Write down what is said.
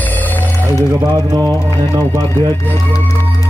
इसके बाद नू एन्ने उपाध्यक्ष।